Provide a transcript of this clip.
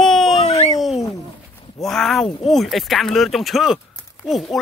វ៉ាវអូយអេស្កានលើចុងឈើអូ។